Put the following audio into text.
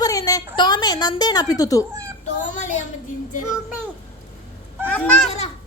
പറയുന്നേ? ടോമേ നന്ദേണ അപ്പിത്തുത്തു. ടോമല്ലേ അമ്മ? ജിഞ്ചർ. ജിഞ്ചറാ.